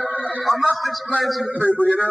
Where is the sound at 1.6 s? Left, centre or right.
Left.